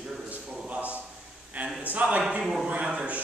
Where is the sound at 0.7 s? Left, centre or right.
Right.